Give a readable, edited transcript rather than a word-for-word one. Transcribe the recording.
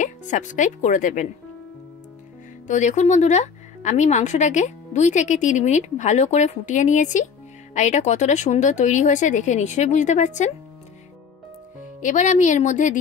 Subscribe করে দেবেন। তো দেখুন বন্ধুরা, আমি মাংসটাকে 2 থেকে 3 মিনিট ভালো করে ফুটিয়ে নিয়েছি, আর এটা কতটা সুন্দর তৈরি হয়েছে দেখে নিশ্চয়ই বুঝতে পারছেন। এবার আমি এর মধ্যে